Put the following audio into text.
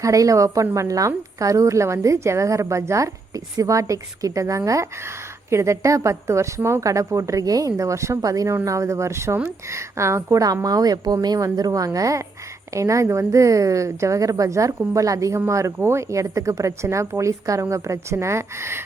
கடையில் ஓப்பன் பண்ணலாம். கரூரில் வந்து ஜவஹர் பஜார் சிவா டெக்ஸ் கிட்ட தாங்க. கிட்டத்தட்ட 10 வருஷமாகவும் கடை போட்டிருக்கேன். இந்த வருஷம் 11வது வருஷம். கூட அம்மாவும் எப்போவுமே வந்துடுவாங்க. ஏன்னா இது வந்து ஜவஹர் பஜார் கும்பல் அதிகமாக இருக்கும். இடத்துக்கு பிரச்சனை, போலீஸ்காரவங்க பிரச்சனை.